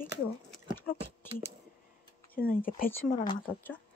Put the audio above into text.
피규어 헬로키티. 저는 이제 베츠마라랑 썼죠?